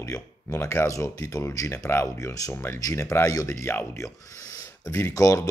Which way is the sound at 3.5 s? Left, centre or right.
Left.